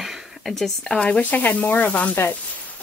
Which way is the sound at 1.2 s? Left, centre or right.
Left.